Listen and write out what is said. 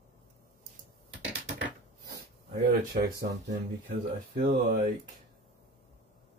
I gotta check something because I feel like.